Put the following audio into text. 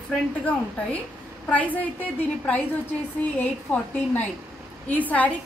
డిఫరెంట్గా ఉంటాయి. ప్రైస్ అయితే దీని ప్రైస్ వచ్చేసి 849. ఈ శారీ.